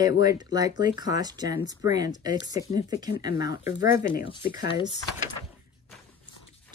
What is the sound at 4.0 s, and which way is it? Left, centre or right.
Speech, left.